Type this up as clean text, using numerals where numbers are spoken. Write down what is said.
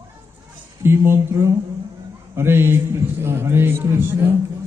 কি মন্ত্র? হরে কৃষ্ণ হরে কৃষ্ণ।